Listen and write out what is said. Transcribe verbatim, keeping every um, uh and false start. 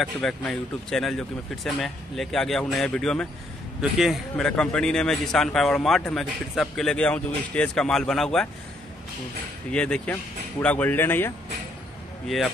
Back to back my YouTube channel, जो कि मैं फिर से मैं लेके आ गया हूँ नए वीडियो में, जो कि मेरा कंपनी नेम है जीशान फाइबर मार्ट। मैं फिर से आपके ले गया हूँ जो स्टेज का माल बना हुआ है। ये देखिए पूरा गोल्डन है ये ये आप।